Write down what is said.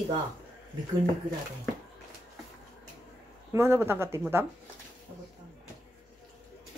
가 미끌미끌하대. Mo na butang katimudang?